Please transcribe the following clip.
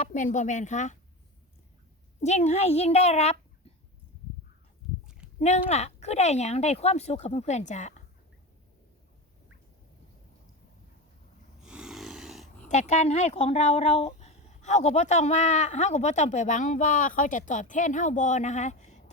แม่นบ่แม่นคะ ยิ่งให้ยิ่งได้รับ หนึ่งล่ะ คือได้หยังได้ความสุขค่ะเพื่อนๆจ้ะ แต่การให้ของเรา เฮาก็บ่ต้องว่าเฮาก็บ่ต้องไปหวังว่าเขาจะตอบแทนเฮาบ่นะคะ